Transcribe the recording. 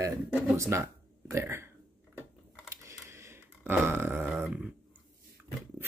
Was not there.